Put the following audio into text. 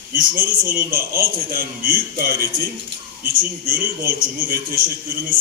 Düşmanı sonunda alt eden büyük gayretin için gönül borcumu ve teşekkürümü.